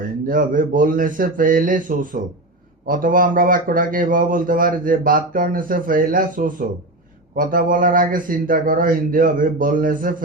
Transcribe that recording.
হিন্দি হবে बोलने से पहले सोचो। অথবা আমরা বাক্যটাকে এভাবে বলতে পারি যে बात करने से पहले सोचो। কথা বলার আগে চিন্তা করো, হিন্দি হবে बोलने से।